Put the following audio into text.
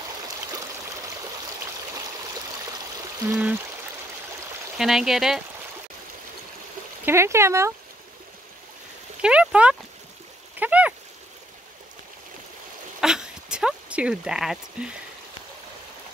Can I get it? Come here, Camo. Come here, pup. Come here. Oh, don't do that.